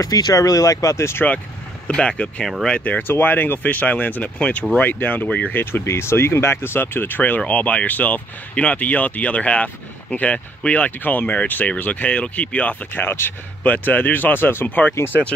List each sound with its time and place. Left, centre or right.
0.0 s speech: left
1.9 s speech: centre
5.9 s speech: left